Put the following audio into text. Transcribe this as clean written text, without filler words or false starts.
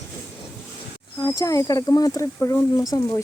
ആ ചായക്കടക്ക് മാത്രം ഇപ്പോഴും ഒന്നും സംഭവിച്ചില്ല.